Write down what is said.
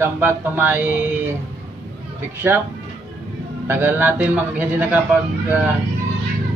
Welcome back to my big shop. Tagal natin hindi nakapag